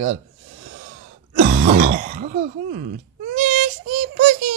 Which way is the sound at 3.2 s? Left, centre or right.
Centre.